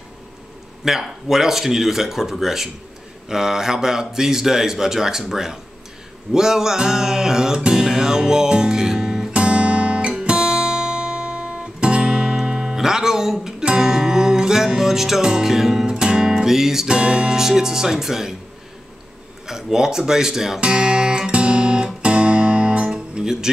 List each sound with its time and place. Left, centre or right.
0.8 s a man's voice: centre
6.3 s music: centre
19.4 s speech: centre
20.6 s music: centre